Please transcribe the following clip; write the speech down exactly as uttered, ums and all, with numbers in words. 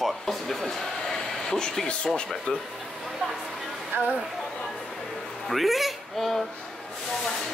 What's the difference? Don't you think it's so much better? Uh. Really? Uh.